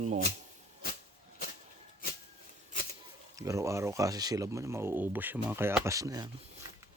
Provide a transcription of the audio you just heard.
Mo. Araw-araw kasi sila mo, mauubos yung mga kayakas na yan.